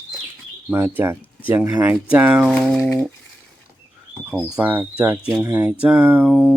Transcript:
มาจากเจียงฮายเจ้า ของฝากจากเจียงฮายเจ้า